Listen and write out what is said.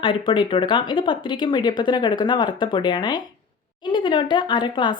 അരിപ്പൊടി ഇട്ട് കൊടുക്കാം. ഇത് പത്തിരിക്കും ഇടിയപ്പത്തിനൊക്കെ എടുക്കുന്ന വറുത്ത പൊടിയാണേ. ഇനി ഇതിലോട്ട് അര ഗ്ലാസ്.